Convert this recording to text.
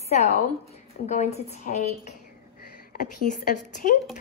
So I'm going to take a piece of tape.